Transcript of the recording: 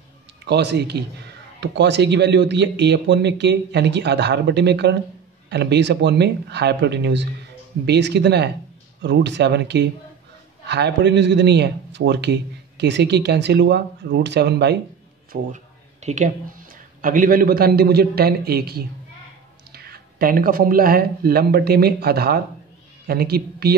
Cos A की। तो cos A की वैल्यू होती है ए अपॉन में के, यानी कि आधार बटे में कर्ण, and base upon में हाइपोटेन्यूज। बेस कितना है? √7 के, हाइपोटेन्यूज कितनी है? 4 के, के से के कैंसिल हुआ, √7/4। ठीक है, अगली वैल्यू बतानी थी मुझे टेन ए की। टेन का फॉर्मूला है लंब बटे में आधार, यानी कि पी।